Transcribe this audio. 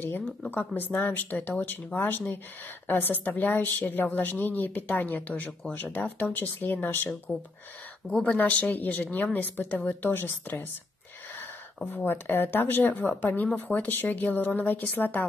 Ну, как мы знаем, что это очень важный составляющая для увлажнения и питания той же кожи, да, в том числе и наших губ. Губы наши ежедневно испытывают тоже стресс. Вот. Также помимо входит еще и гиалуроновая кислота.